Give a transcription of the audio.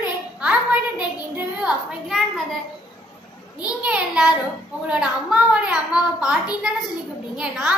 Today, I am going to take interview of my grandmother. நீங்க எல்லாரும் உங்களோட அம்மாவோட அம்மாவை பாட்டின்னு தானே சொல்லி கூப்பிட்டீங்க. நான்